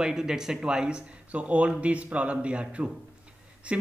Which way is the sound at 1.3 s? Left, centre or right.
Right.